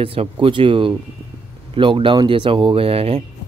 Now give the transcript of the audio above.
सब कुछ लॉकडाउन जैसा हो गया है।